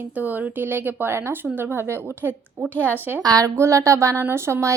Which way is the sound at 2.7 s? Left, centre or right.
Left.